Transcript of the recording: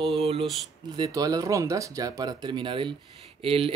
De todas las rondas, ya para terminar el